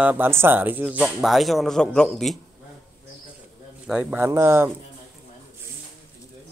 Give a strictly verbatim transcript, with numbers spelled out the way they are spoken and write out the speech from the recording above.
Bán xả đi chứ dọn bái cho nó rộng rộng tí. Đấy, bán.